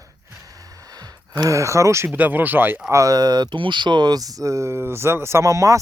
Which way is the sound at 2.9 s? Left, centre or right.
Right.